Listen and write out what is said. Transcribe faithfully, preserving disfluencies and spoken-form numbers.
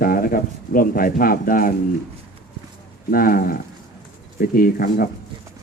ษานะครับ ร่วมถ่ายภาพด้าน หน้า เวทีครั้งครับ